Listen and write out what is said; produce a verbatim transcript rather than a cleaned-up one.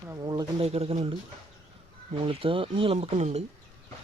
മുകളിലൊക്കെ ഉണ്ടാക്കി കിടക്കുന്നുണ്ട്. മുകളിലത്തെ നീളം വെക്കുന്നുണ്ട്.